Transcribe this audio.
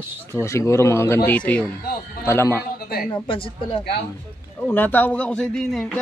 So siguro mga gandito yun. Palama. Ay, ang pansit pala. Oh, natawag ako sa din eh.